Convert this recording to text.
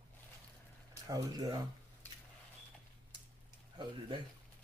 How was your day?